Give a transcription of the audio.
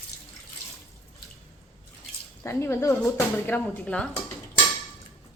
தண்ணி வந்து ஒரு 150 கிராம் ஊற்றிக்கலாம்.